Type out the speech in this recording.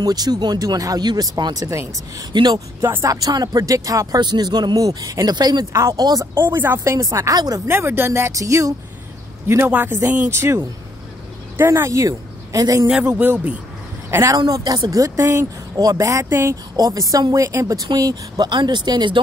What you going to do and how you respond to things. You know, stop trying to predict how a person is going to move. And the famous, always our famous line, I would have never done that to you. You know why? Because they ain't you. They're not you. And they never will be. And I don't know if that's a good thing or a bad thing or if it's somewhere in between. But understand this. Don't